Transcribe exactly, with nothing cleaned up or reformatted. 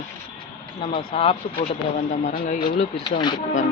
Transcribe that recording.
நம்ம சாப்பிட்டு போட்டதில் வந்த மரங்க எவ்வளோ பெருசாக வந்திருக்கு பாருங்க.